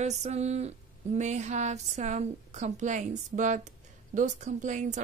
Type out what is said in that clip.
Person may have some complaints, but those complaints